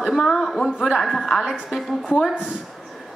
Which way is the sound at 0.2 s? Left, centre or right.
Centre.